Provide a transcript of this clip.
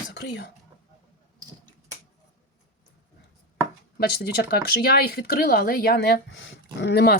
Закрию. Бачите, дівчатка, якщо я їх відкрила, але я не. Нема.